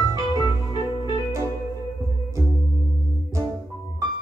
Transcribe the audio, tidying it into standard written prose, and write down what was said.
(no speech)